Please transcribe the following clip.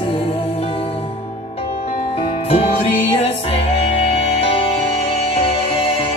Podria ser.